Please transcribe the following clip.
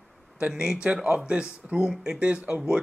The nature of this room, it is a